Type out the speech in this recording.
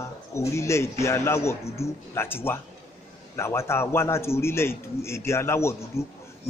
Orílẹ̀-èdè aláwọ̀ dúdú láti wá, làwa tá a wá láti orílẹ̀-èdè aláwọ̀ dúdú.